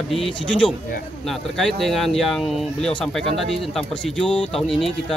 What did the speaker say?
Di Sijunjung. Nah, terkait dengan yang beliau sampaikan tadi tentang Persiju, tahun ini kita